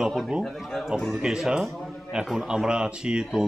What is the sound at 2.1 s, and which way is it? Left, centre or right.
Speech, centre.